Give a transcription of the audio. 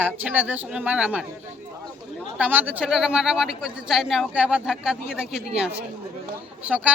ছেলেদের সঙ্গে মারামারি। তা আমাদের ছেলেরা মারামারি করতে চায় না, ওকে আবার ধাক্কা দিয়ে রেখে দিয়ে আসে সকাল।